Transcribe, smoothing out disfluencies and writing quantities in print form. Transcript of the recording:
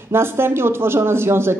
Następnie utworzono Związek